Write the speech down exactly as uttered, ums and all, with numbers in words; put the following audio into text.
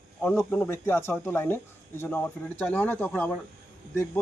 অন্য কোনো ব্যক্তি আছে হয়তো লাইনে, এই জন্য আমার ফিডারটি চালু হয় না। তখন আবার দেখবো।